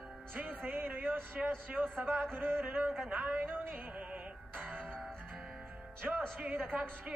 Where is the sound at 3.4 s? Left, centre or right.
Right.